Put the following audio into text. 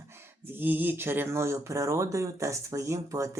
з її чарівною природою та своїм поетичним.